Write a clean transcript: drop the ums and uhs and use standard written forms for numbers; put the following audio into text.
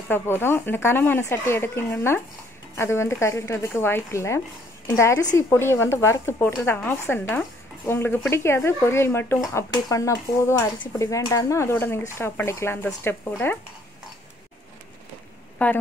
போதும். இந்த கனமான சட்டி எடுத்தீங்கன்னா அது வந்து கருகிறதுக்கு வாய்ப்பு இல்லை. இந்த அரிசி பொடியை வந்து வறுத்து போடுறது ஆப்ஷன் தான். உங்களுக்கு பிடிக்காது பொரியல் மட்டும் அப்படி பண்ணால் போதும், அரிசி பொடி வேண்டாம்னா அதோட நீங்கள் ஸ்டாப் பண்ணிக்கலாம் அந்த ஸ்டெப்போட. பாருங்க.